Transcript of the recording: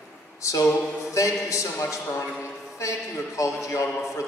So thank you so much for honoring me. Thank you, Ecology Ottawa, for